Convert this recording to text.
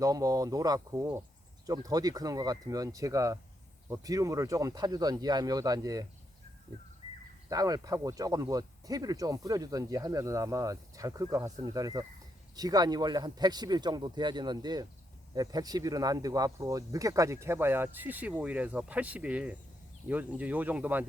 너무 노랗고 좀 더디 크는 것 같으면 제가 뭐 비료물을 조금 타주던지 아니면 여기다 이제 땅을 파고 조금 뭐 퇴비를 조금 뿌려주던지 하면은 아마 잘 클 것 같습니다. 그래서 기간이 원래 한 110일 정도 돼야 되는데 110일은 안 되고 앞으로 늦게까지 캐봐야 75일에서 80일 요 정도만.